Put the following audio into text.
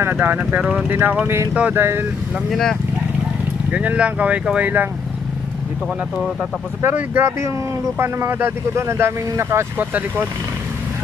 Nadaanan, pero hindi na ako humihinto dahil alam niyo na, ganyan lang, kaway-kaway lang. Dito ko na to tatapos. Pero grabe yung lupa ng mga daddy ko doon, ang daming naka-squat sa likod.